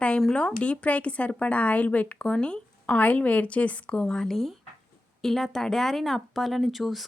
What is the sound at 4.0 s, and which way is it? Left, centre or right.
Speech, centre.